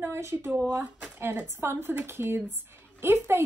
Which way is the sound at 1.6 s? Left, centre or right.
Right.